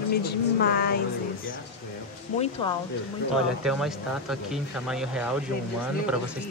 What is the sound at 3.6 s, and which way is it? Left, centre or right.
Speech, centre.